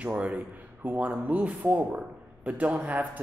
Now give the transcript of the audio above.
Majority who want to move forward but don't have to.